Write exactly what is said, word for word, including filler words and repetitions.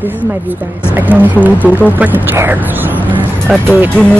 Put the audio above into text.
This is my view, guys. I can only see these big old freaking chairs. Update, we moved.